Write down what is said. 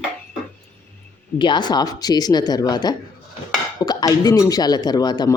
Gas off చేసిన తర్వాత ఒక 5 నిమిషాల తర్వాత.